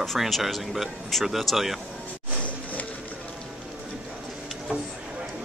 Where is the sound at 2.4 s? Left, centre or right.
Left.